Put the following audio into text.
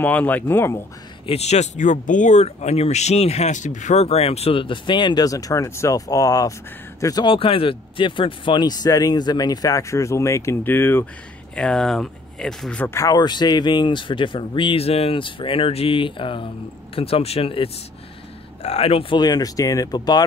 On like normal. It's just your board on your machine has to be programmed so that the fan doesn't turn itself off. There's all kinds of different funny settings that manufacturers will make and do for power savings, for different reasons, for energy consumption. I don't fully understand it, but bottom